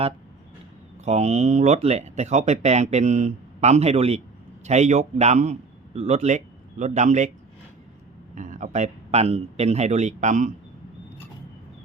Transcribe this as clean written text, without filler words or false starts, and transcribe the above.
ของรถแหละ แต่เขาไปแปลงเป็นปั๊มไฮดรอลิก ใช้ยกดัม รถเล็ก รถดัมเล็ก เอาไปปั่นเป็นไฮดรอลิกปั๊ม